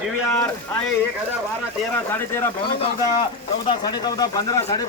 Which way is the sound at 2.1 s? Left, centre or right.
Centre.